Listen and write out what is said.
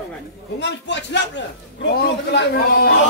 Ngam sport chlap na.